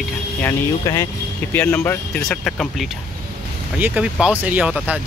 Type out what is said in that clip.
यानी यूँ कहें कि पियर नंबर 63 तक कंप्लीट है। और ये कभी पाउस एरिया होता था।